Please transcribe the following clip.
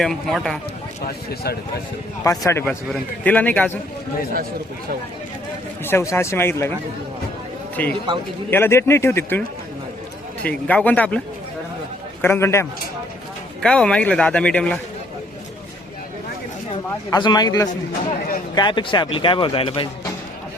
मोठा? 500, 550. 5, 5.5 पर्यंत. तिला नाही का अजून? 600 मागितलं का? ठीक. याला देट नाही ठेवते का तुम्ही? ठीक. गाव कोणतं आपलं? करंजन डॅम. काय भाव मागितलं दादा मीडियमला? अजून मागितलंच नाही. काय अपेक्षा आहे आपली? काय भाव जायला पाहिजे?